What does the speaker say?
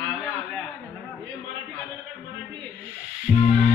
हे मराठी गाणं काढ, मराठी.